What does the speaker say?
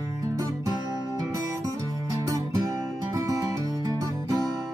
(no speech)